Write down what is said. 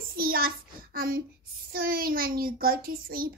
See us soon when you go to sleep.